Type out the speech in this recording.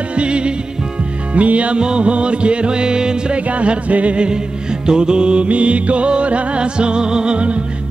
Ti, mi amor, quiero entregarte todo mi corazón.